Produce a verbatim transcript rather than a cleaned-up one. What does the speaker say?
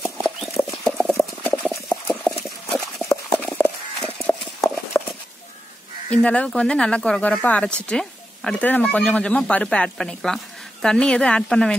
இந்த அளவுக்கு வந்து நல்லா கொரகொரப்பாக அரைச்சிட்டு அடுத்தது நம்ம கொஞ்சம் கொஞ்சமாக பருப்பு ஆட் பண்ணிக்கலாம். தண்ணி எதுவும் ஆட் பண்ண வேண்டிய.